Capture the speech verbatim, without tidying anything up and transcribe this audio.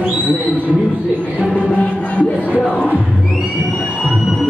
Music. Let's go.